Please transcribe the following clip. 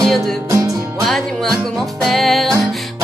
Debout, dis-moi, dis-moi comment faire.